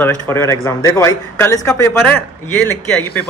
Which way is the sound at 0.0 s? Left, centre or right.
Centre.